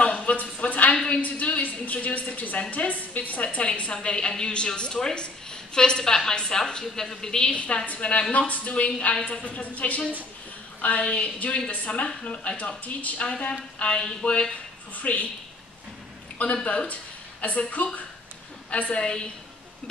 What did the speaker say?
What I'm going to do is introduce the presenters with telling some very unusual stories. First about myself. You'd never believe that when I'm not doing IATEFL presentations, during the summer, I don't teach either, I work for free on a boat as a cook, as a